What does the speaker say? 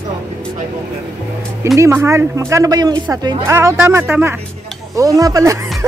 Hindi mahal. Magkano ba yung isa? 20? Ah, oh, tama, tama. Oo nga pala.